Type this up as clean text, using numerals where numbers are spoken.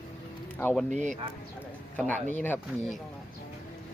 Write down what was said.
เอาวันนี้ ขณะนี้นะครับมี